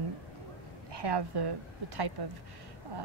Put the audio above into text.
Have the type of